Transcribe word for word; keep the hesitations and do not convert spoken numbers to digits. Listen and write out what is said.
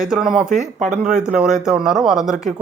రైతు రుణమాఫీ పడని రైతులు ఎవరైతే ఉన్నారో వారందరికీ.